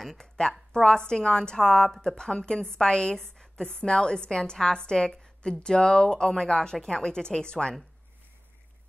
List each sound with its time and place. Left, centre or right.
0.0 s speech: centre
0.4 s a woman's voice: left